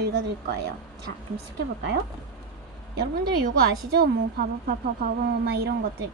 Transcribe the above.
읽어드릴 거예요. 자, 그럼 시작해볼까요? 여러분들 요거 아시죠? 뭐 바바파파 바바마마 이런 것들.